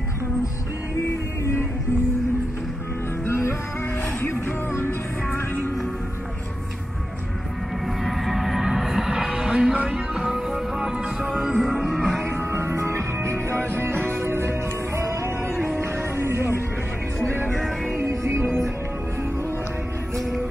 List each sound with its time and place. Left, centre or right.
3.3 s music: left
4.2 s music: left
8.0 s music: centre
12.3 s music: right
13.7 s music: right
18.0 s music: right